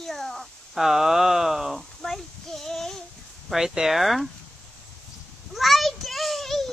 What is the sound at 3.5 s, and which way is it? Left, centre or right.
Speech, centre.